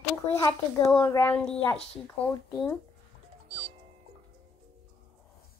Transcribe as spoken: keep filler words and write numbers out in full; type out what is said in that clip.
I think we had to go around the icy cold thing.